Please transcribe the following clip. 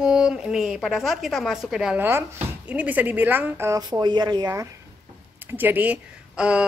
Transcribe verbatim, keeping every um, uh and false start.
Ini pada saat kita masuk ke dalam, ini bisa dibilang uh, foyer ya. Jadi uh,